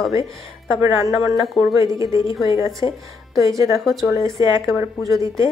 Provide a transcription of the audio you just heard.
হবে, তারপরে রান্না বান্না করবো, এদিকে দেরি হয়ে গেছে। তো এই যে দেখো চলে এসেছি একেবারে পুজো দিতে।